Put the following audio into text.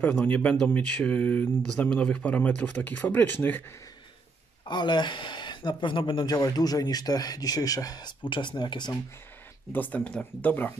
Pewno nie będą mieć znamionowych parametrów takich fabrycznych, ale na pewno będą działać dłużej niż te dzisiejsze współczesne, jakie są dostępne. Dobra,